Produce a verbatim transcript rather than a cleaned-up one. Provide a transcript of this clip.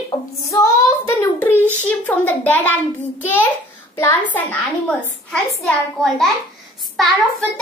Absorb the nutrition from the dead and decayed plants and animals. Hence they are called as saprophytic.